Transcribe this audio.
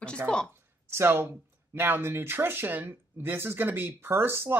Which is cool. So now in the nutrition, this is going to be per slice.